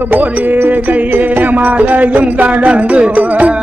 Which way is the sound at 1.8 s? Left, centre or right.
Right.